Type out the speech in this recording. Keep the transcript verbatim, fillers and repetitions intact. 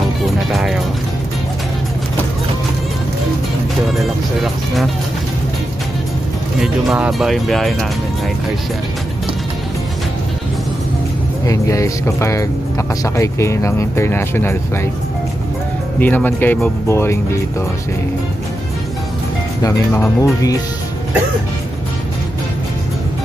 Upo na tayo. Medyo relax relax na. Medyo mahaba yung biyahe namin, nine hours yan. Ayun guys, kapag nakasakay kayo ng international flight, hindi naman kayo maboboring dito kasi daming mga movies.